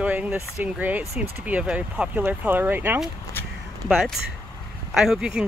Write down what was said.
Enjoying this Stingray. It seems to be a very popular color right now, but I hope you can